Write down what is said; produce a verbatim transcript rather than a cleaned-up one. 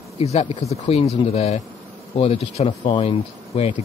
Is that because the queen's under there, or they're just trying to find where to